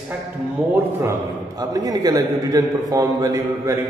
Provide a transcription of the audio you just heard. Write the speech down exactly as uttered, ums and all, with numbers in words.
Expect more from you. आपने ये नहीं कहना you didn't perform very very.